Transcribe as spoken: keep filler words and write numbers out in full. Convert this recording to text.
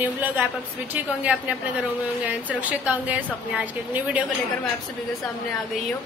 New vlog. आप आप सभी ठीक होंगे, अपने अपने घरों में होंगे, सुरक्षित होंगे। सो अपने आज के न्यू वीडियो को लेकर मैं आप सभी के सामने आ गई हूँ।